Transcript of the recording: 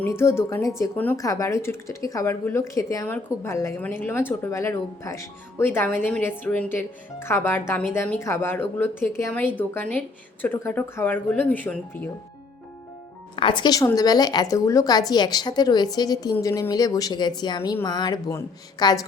এমনিতেও দোকানের যে কোনো খাবার, ওই চুটকি চুটকি খাবারগুলো খেতে আমার খুব ভালো লাগে, মানে এগুলো আমার ছোটোবেলার অভ্যাস। ওই দামি দামি রেস্টুরেন্টের খাবার, দামি দামি খাবার, ওগুলোর থেকে আমার এই দোকানের ছোটোখাটো খাবারগুলো ভীষণ প্রিয়। আজকে সন্ধ্যেবেলায় এতগুলো কাজই একসাথে রয়েছে যে তিনজনে মিলে বসে গেছি, আমি, মা আর বোন। কাজ।